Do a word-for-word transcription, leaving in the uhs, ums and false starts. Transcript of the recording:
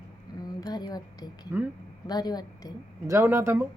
हम्म, भारी वाटतंय की. हम्म? भारी वाटतंय. जाऊ ना आता मग.